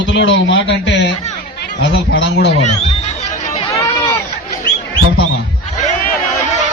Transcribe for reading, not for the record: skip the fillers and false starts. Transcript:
అవతలోడు ఒక మాట అంటే అసలు పడం కూడా పడతామా?